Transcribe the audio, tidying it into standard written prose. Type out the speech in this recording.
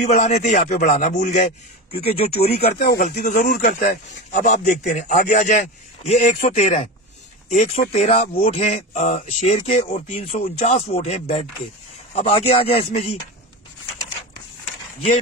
बढ़ाने थे, यहाँ पे बढ़ाना भूल गए, क्योंकि जो चोरी करता है वो गलती तो जरूर करता है। अब आप देखते हैं, आगे आ जाए, ये 113 है, 113 वोट हैं शेर के और 349 वोट हैं बैट के। अब आगे आ जाए इसमें जी, ये।